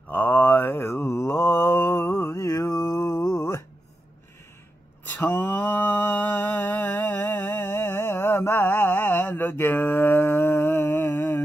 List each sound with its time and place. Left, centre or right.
0.1 s mantra: left
5.2 s mantra: left